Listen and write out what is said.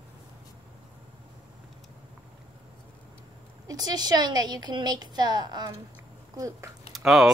It's just showing that you can make the gloop. Oh,